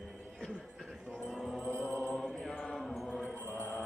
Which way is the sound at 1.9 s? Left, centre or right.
Left.